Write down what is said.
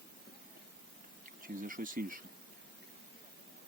Чи за щось інше?